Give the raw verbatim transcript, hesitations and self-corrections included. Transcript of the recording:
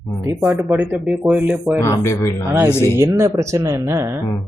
அப்படியே பாட்டு பாடிட்டு அப்படியே கோயிலே போயிடலாம். அப்படியே போயிடலாம். ஆனா இதுல என்ன பிரச்சனைன்னா, ம்.